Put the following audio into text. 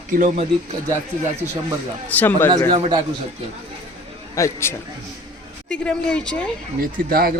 किलोमध्ये जास्तीत जास्त 100 ग्राम. 50 100 ग्राम. ग्राम टाकू शकतो. अच्छा, किती ग्रॅम घ्यायचे? मेथी 10.